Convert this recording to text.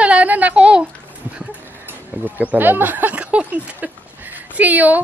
Kasalanan ako. Lagot ka talaga. Ay, mga ka-wonder. See you.